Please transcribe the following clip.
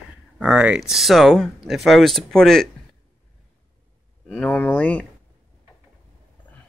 Alright, so if I was to put it normally,